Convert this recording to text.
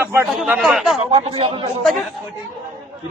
Part na.